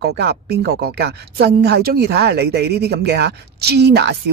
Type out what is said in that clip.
國家邊個國家，淨係中意睇下你哋呢啲咁嘅嚇 Gina 小。